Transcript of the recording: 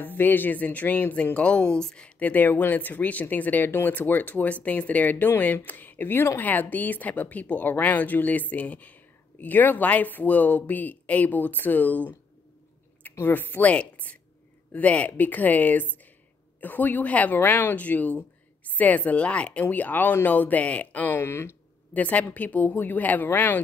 Visions and dreams and goals that they're willing to reach and things that they're doing to work towards the things that they're doing. If you don't have these type of people around you, listen, your life will be able to reflect that, because who you have around you says a lot. And we all know that the type of people who you have around